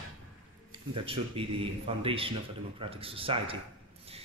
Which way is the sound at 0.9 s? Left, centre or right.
Centre.